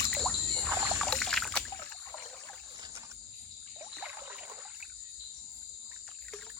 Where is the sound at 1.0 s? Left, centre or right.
Centre.